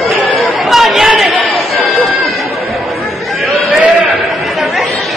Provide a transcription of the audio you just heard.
Come on, Yannick!